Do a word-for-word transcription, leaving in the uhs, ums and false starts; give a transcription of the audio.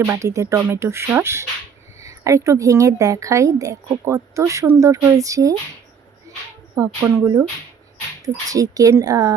বাটিতে tomato sauce. আর একটু ভেঙে দেখাই, দেখো কত সুন্দর হয়েছে পপকর্নগুলো। তো চিকেন।